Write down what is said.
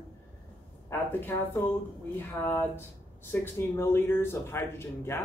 At the cathode, we had 16 milliliters of hydrogen gas.